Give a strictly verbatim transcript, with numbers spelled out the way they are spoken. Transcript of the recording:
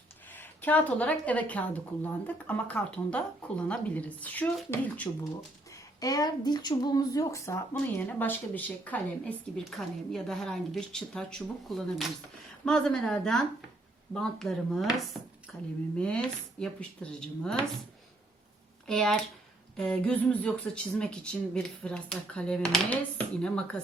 Kağıt olarak eve kağıdı kullandık ama kartonda kullanabiliriz. Şu dil çubuğu. Eğer dil çubuğumuz yoksa bunun yerine başka bir şey, kalem, eski bir kalem ya da herhangi bir çıta, çubuk kullanabiliriz. Malzemelerden bantlarımız, kalemimiz, yapıştırıcımız. Eğer e, gözümüz yoksa çizmek için bir fırasta kalemimiz, yine makas.